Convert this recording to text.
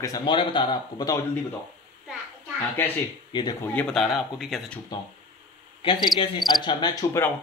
कैसा मौर्य बता रहा है आपको, बताओ जल्दी बताओ। हाँ कैसे, ये देखो ये बता रहा है आपको कि कैसे छुपता हूँ, कैसे कैसे। अच्छा मैं छुप रहा हूँ।